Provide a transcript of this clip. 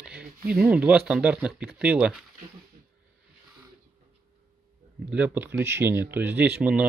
И ну, два стандартных пигтейла для подключения. То есть здесь мы на